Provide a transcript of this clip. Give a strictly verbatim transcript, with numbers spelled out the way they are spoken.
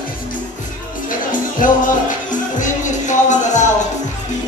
Tell her three minutes forward down.